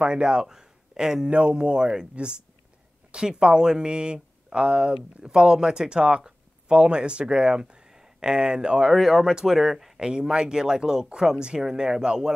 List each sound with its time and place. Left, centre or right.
0.0 s speech: centre